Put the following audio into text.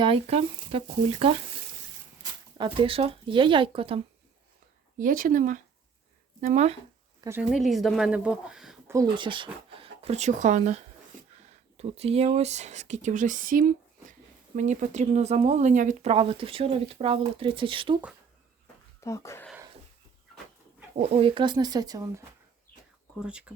Яйка, какулька. А ти що? Є яйко там? Є чи нема? Нема? Каже, не лізь до мене, бо получиш прочухана. Тут є ось, скільки вже 7. Мені потрібно замовлення відправити. Вчора відправила 30 штук. Так. О, якраз несеться вон курочка.